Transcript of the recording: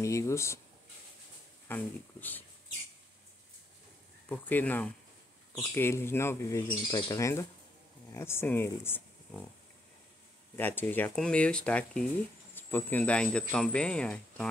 Amigos, amigos. Por que não? Porque eles não vivem juntos, aí, tá vendo? É assim eles. Ó. O gatinho já comeu, está aqui. Esse pouquinho da Índia também, ó. Então.